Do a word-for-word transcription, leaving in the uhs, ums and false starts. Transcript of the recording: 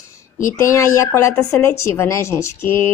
E tem aí a coleta seletiva, né, gente? Que